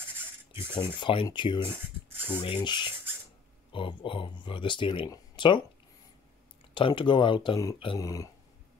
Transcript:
You can fine-tune the range of the steering. So, time to go out and